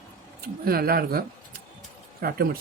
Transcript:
நல்லாயிருக்கும். சாப்பிட்டு முடிச்சு.